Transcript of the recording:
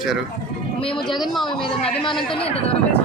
మేము జగన్ మామయ్య మీద ఉన్న అభిమానంతోనే ఇంత దూరం వచ్చాము.